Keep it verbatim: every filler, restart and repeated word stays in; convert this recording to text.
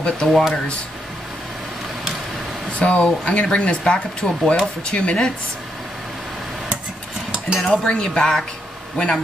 But the waters. So I'm gonna bring this back up to a boil for two minutes, and then I'll bring you back when I'm